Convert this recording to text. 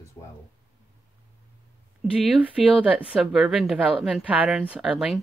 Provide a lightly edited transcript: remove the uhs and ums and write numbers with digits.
As well. Do you feel that suburban development patterns are linked?